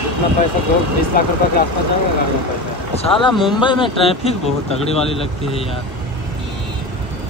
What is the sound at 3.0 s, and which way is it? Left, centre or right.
Speech, centre.